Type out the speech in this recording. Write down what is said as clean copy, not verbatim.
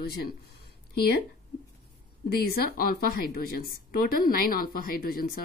Here these are alpha hydrogens. Total 9 alpha hydrogens are.